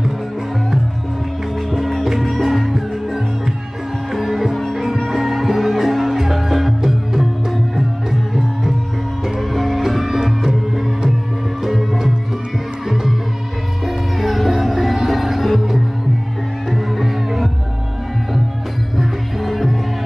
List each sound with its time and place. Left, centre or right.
2.0 s music: centre
10.2 s music: centre
11.6 s music: centre
13.8 s music: centre
16.7 s music: centre
18.9 s music: centre